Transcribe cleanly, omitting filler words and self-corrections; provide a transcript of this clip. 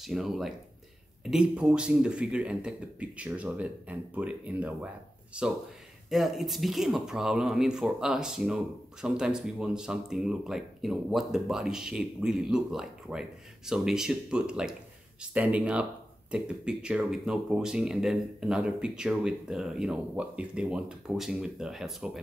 You know, like they posing the figure and take the pictures of it and put it in the web. So it's became a problem. I mean, for us, you know, sometimes we want something look like, you know, what the body shape really look like, right? So they should put like standing up, take the picture with no posing, and then another picture with the, you know, what if they want to posing with the head sculpt.